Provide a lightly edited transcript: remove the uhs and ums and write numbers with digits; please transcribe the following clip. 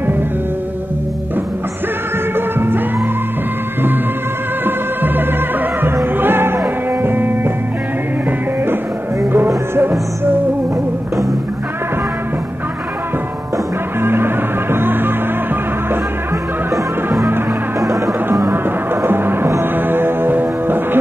I said I ain't gonna tell. I ain't gonna tell a soul.